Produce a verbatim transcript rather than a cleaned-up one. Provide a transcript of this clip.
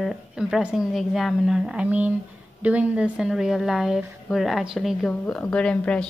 impressing the examiner. I mean, doing this in real life would actually give a good impression.